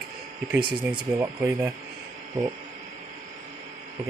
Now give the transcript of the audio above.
Your pieces need to be a lot cleaner, but we're